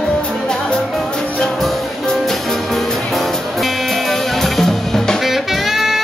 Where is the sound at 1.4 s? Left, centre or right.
Centre.